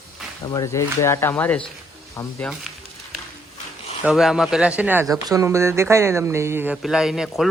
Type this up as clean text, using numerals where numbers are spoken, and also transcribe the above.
અમારે જયેશભાઈ આટા મારે છે આમ તેમ. તો હવે આમાં પેલા છે ને આ જંકશનનું બધું દેખાય ને તમને, એ પેલા એને ખોલવું.